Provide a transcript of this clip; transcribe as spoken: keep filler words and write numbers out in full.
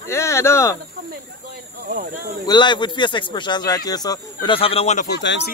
Yeah, no. We're live with Face Expressions right here, so we're just having a wonderful time. See?